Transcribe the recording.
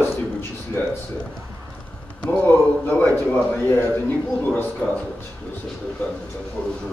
Вычислять c. Но давайте, ладно, я это не буду рассказывать, то есть это как бы такой уже.